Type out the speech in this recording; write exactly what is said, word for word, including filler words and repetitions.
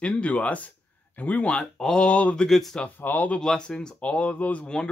into us, and we want all of the good stuff, all the blessings, all of those wonderful